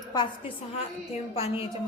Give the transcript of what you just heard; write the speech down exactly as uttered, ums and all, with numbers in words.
पाच ते सहा थेंब पाणी याच्यामध्ये.